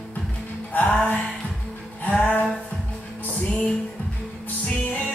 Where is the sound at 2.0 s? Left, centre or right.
Left.